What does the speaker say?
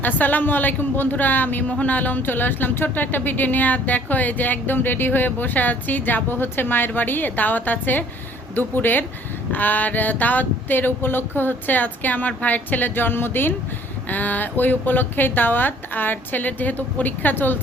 আসসালামু আলাইকুম বন্ধুরা, আমি মোহনা আলম চলে আসলাম ছোট্ট একটা ভিডিও নিয়ে। আর দেখো এই যে একদম রেডি হয়ে বসে আছি, যাব হচ্ছে মায়ের বাড়ি, দাওয়াত আছে দুপুরের। আর দাওয়াতের উপলক্ষ হচ্ছে আজকে আমার ভাইয়ের ছেলের জন্মদিন, ওই উপলক্ষেই দাওয়াত। আর ছেলের যেহেতু পরীক্ষা চলছে।